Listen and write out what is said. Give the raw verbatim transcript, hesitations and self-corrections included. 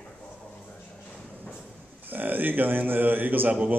Alkalmazása esetleg. Igen, én igazából